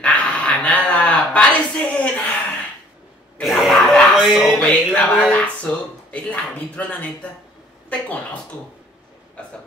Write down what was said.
Nada, nada, párese. Nada. Clavadazo, güey, clavadazo. El árbitro, la neta, te conozco. Hasta.